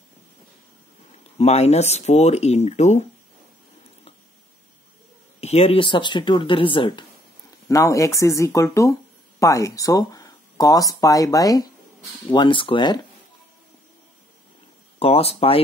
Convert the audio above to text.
Minus 4 into, here you substitute the result. Now x is equal to pi. So cos pi by 1 square, cos pi.